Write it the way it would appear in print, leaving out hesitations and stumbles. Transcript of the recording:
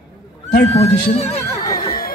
Third position.